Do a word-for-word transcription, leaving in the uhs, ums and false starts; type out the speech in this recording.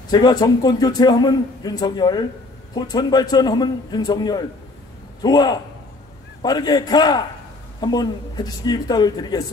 제가 정권 교체하면 윤석열, 포천 발전하면 윤석열, 좋아, 빠르게 가! 한번 해주시기 부탁을 드리겠습니다.